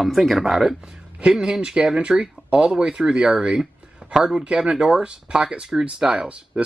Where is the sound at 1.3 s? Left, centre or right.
Centre.